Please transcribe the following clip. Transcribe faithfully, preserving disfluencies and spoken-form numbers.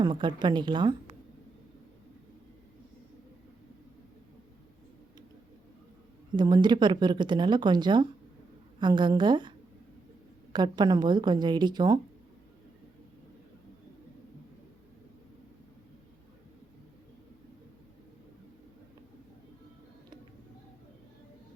நம்ம கட் பண்ணிக்கலாம். இந்த முந்திரி பருப்பு இருக்கிறதுனால கொஞ்சம் அங்கங்கே கட் பண்ணும்போது கொஞ்சம் இடிக்கும்.